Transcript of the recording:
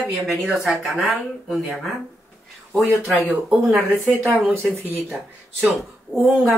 Bienvenidos al canal un día más. Hoy os traigo una receta muy sencillita. Son un